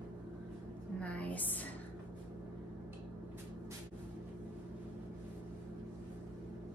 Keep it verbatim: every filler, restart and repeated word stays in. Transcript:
Nice.